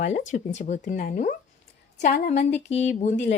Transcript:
చూపించబోతున్నాను. చాలామందికి బూందీ.